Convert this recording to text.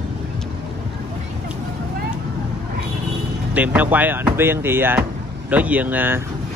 Tiệm heo quay ở Anh Viên thì đối diện.